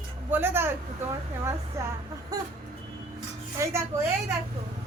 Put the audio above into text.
বলে দাও একটু তোমার ফেমাস চা। এই দেখো, এই দেখো।